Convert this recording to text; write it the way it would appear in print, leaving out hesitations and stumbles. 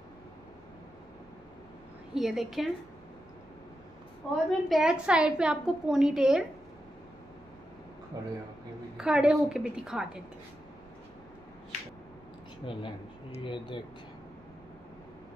ये देखें, और मैं बैक साइड पे आपको पोनी टेल खड़े होके भी दिखा देती हूँ। चलें, ये देखें।